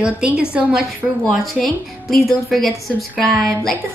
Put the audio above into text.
Thank you so much for watching. Please don't forget to subscribe, like this.